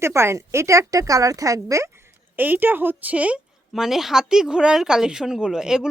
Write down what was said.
পারেন, এটা একটা কালার থাকবে। এইটা হচ্ছে মানে হাতি ঘোড়ার কালেকশনগুলো, এগুলো।